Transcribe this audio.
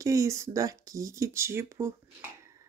Que é isso daqui? Que tipo?